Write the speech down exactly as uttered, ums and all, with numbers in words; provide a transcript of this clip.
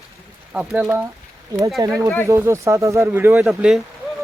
आपल्याला ह्या चॅनलवरती जवळजवळ सात हजार व्हिडिओ आहेत आपले.